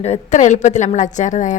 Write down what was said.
എത്ര എളുപ്പത്തിൽ നമ്മൾ അച്ചാർ.